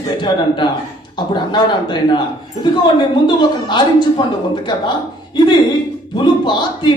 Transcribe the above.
పెట్టాడంట. అప్పుడు అన్నాడంట ఆయన, ఇదిగో నీ ముందు ఒక నారింజ పండు ఉంది కదా, ఇది పులుపా?